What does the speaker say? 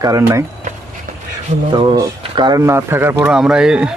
Current নাই। তো current না থাকার পরও আমরা এই